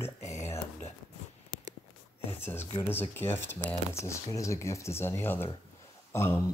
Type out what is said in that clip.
And it's as good as a gift, man. It's as good as a gift as any other.